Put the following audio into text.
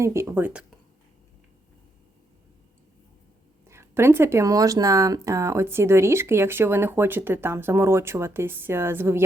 Вид. В принципі, можна оці доріжки, якщо ви не хочете там заморочуватись з